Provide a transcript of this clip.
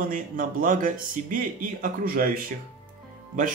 На благо себе и окружающих.